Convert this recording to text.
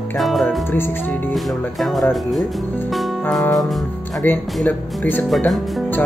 Camera இருக்குது. 360 டிகிரியில் உள்ள கேமரா இருக்குது. அகைன் இதில் ரீசெட் பட்டன்.